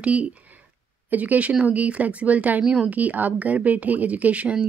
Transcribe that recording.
Education होगी, flexible timing होगी, आप घर बैठे एजुकेशन।